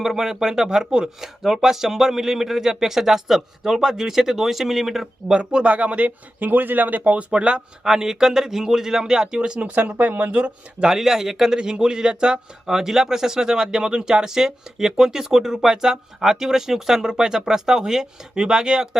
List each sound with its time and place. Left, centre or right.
0.0 s speech: centre
5.3 s speech: right
5.7 s speech: right
7.3 s speech: right
7.9 s speech: centre
9.6 s speech: right
10.9 s speech: centre
11.5 s speech: right
12.6 s speech: centre